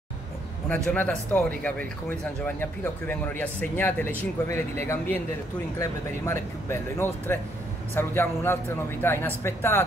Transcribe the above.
Una giornata storica per il Comune di San Giovanni a Piro, a cui vengono riassegnate le 5 vele di Legambiente del Touring Club per il mare più bello. Inoltre salutiamo un'altra novità inaspettata.